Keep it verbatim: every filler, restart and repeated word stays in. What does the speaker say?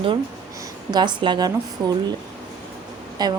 গাছ লাগানো ফুল এবং।